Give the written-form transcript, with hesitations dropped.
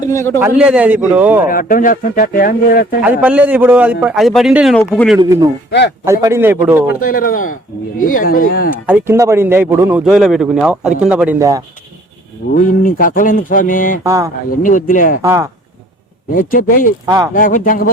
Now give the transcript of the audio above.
పర్లేదే అది ఇప్పుడు. అడ్డం చేస్తుంటే అట్ట ఏం చేస్తే? అది పర్లేదు ఇప్పుడు. అది పడింటే నేను ఒప్పుకునేడు నువ్వు. అది పడిందే ఇప్పుడు? అది కింద పడిందే ఇప్పుడు? నువ్వు జోయిలో పెట్టుకున్నావు, అది కింద పడిందా? నువ్వు ఇన్ని కథలు ఎందుకు స్వామి? అవన్నీ వద్దులే. చెప్పి లేకపోతే.